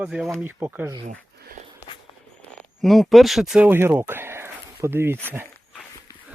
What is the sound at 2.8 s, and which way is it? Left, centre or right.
Speech, centre.